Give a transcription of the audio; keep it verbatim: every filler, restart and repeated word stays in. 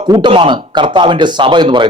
കൂട്ടമാണ് കർത്താവിന്റെ സഭ എന്ന് പറയുന്നത്.